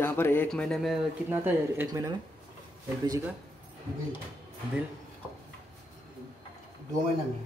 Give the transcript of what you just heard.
यहाँ पर एक महीने में कितना था यार, एक महीने में एलपीजी का बिल? 2 महीने में।